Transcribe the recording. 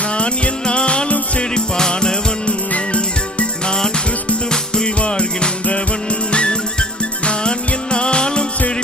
நான் என்னாலும் செழிப்பானவன். நான் கிறிஸ்துவுக்குள் வாழ்கின்றவன். நான் என்னாலும்.